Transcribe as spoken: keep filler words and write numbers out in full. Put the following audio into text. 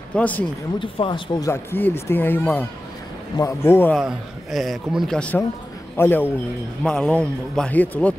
Então assim, é muito fácil para usar aqui, eles têm aí uma, uma boa é, comunicação. Olha o Marlon Barreto lotado.